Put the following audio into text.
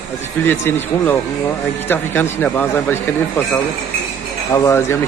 Also ich will jetzt hier nicht rumlaufen. Eigentlich darf ich gar nicht in der Bar sein, weil ich keinen Impfpass habe. Aber sie haben mich